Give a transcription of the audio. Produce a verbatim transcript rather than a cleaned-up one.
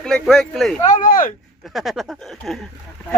Quickly, quickly.